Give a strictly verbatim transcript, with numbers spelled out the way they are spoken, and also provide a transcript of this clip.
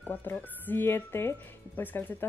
Cuatro siete y pues calcetas.